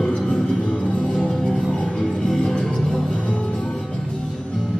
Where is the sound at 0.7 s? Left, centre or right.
Left.